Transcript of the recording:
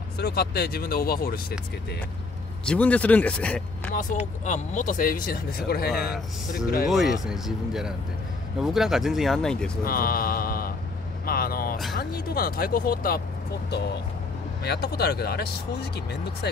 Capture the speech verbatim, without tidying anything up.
それを買って自分でオーバーホールしてつけて。自分でするんですね。まあそう、あ、元整備士なんでそこら辺。それくらいは。すごいですね、自分でやるなんて。僕なんか全然やんないんで、そういうの。あー、まああのさんじゅうにとかの対向フォーターポット、まあ、やったことあるけど、あれは正直めんどくさい。